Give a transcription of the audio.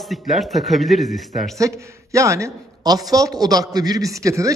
Lastikler takabiliriz istersek. Yani asfalt odaklı bir bisiklete de